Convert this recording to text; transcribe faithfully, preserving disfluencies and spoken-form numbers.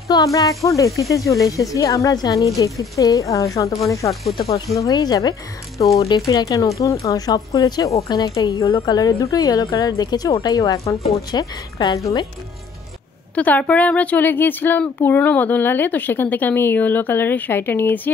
তো আমরা এখন ডেফিতে চলে এসেছি। আমরা জানি ডেফিতে সন্তর্পণের শর্ট কুর্তা পছন্দ হয়েই যাবে। তো ডেফির একটা নতুন শপ খুলেছে, ওখানে একটা ইয়েলো কালারের, দুটো ইয়েলো কালার দেখেছে, ওটাই ও এখন পরছে ট্রায়াল রুমে। তো তারপরে আমরা চলে গিয়েছিলাম পুরনো মদনলালে, তো সেখান থেকে আমি ইয়েলো কালারের শাড়িটা নিয়েছি।